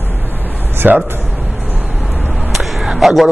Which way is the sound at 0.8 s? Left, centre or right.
Right.